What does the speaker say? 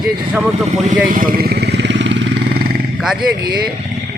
যে সমস্ত পরিযায়ী শ্রমিক কাজে গিয়ে।